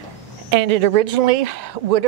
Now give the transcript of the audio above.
And it originally would